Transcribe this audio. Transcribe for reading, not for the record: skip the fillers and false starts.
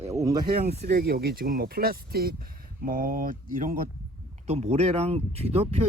온갖 해양 쓰레기, 여기 지금 뭐 플라스틱 뭐 이런 것도 모래랑 뒤덮여.